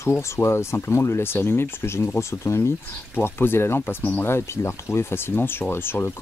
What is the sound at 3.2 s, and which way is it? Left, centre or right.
Speech, left.